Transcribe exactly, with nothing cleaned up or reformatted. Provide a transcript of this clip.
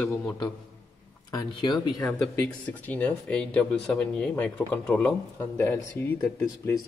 Servo motor. And here we have the P I C sixteen F eight seven seven A microcontroller and the L C D that displays.